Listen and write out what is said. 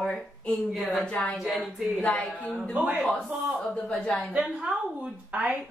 In the vagina, genitalia. Like in the mucus of the vagina. Then how would I?